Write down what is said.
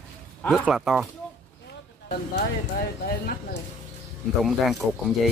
Rất là to. Anh Tùng đang cột cọng dây.